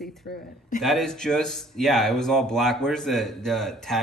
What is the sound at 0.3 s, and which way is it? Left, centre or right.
Speech, left.